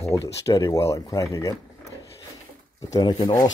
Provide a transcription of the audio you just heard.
Hold it steady while I'm cranking it. But then I can also